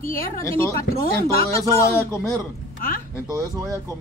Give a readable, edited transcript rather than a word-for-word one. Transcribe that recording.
Tierra de mi patrón. En todo eso vaya a comer. ¿Ah? En todo eso vaya a comer.